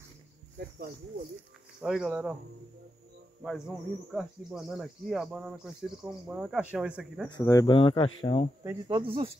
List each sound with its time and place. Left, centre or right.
0.6 s speech: right
1.8 s speech: centre
3.4 s speech: centre
7.2 s speech: centre
8.6 s speech: centre